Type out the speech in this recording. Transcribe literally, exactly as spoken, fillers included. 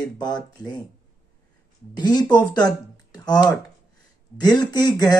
बात लें। Deep of the heart, दिल की गहराई।